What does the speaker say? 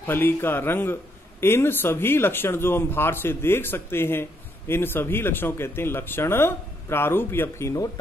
फली का रंग, इन सभी लक्षण जो हम बाहर से देख सकते हैं, इन सभी लक्षणों कहते हैं लक्षण प्रारूप या